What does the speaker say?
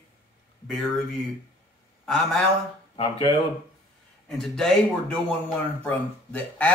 Beer Review. I'm Alan. I'm Caleb. And today we're doing one from the